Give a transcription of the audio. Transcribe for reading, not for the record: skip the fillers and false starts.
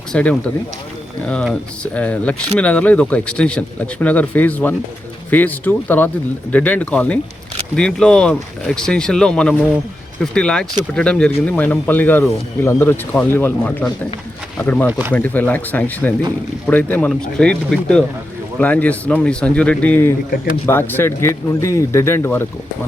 సైడే ఉంటుంది. లక్ష్మీనగర్లో ఇది ఒక extension. Lakshmi Nagar phase 1, phase 2, తర్వాత dead end colony. దీంట్లో ఎక్స్టెన్షన్లో మనము 50 lakhs పెట్టడం జరిగింది. మైనంపల్లి గారు వీళ్ళందరూ వచ్చి కాలనీ వాళ్ళు మాట్లాడితే అక్కడ మనకు 25 lakhs sanction అయింది. ఇప్పుడైతే మనం straight bit plan చేస్తున్నాం. ఈ Sanjeev Reddy back side gate నుండి డెడ్ ఎండ్ వరకు.